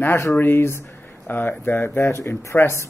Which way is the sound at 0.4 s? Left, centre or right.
Left.